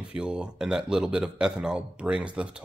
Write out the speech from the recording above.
Fuel, and that little bit of ethanol brings the